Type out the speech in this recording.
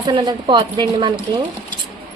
అనేది పోతుందండి మనకి.